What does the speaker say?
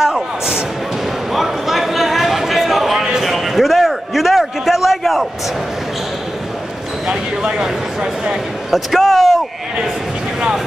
Out. You're there. You're there. Get that leg out. Gotta get your leg out. He's gonna try stacking. Let's go. There it is. Keep it out.